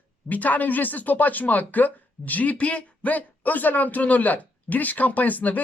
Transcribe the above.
Bir tane ücretsiz top açma hakkı, GP ve özel antrenörler giriş kampanyasında.